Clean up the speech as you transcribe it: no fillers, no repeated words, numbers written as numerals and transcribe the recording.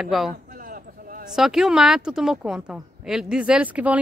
Água, ó. Só que o mato tomou conta, ó. Diz eles que vão